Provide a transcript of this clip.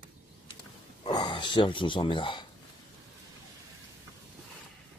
씨알 준수합니다.